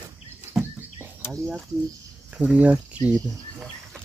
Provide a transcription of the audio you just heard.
Kaliaki. Kaliaki.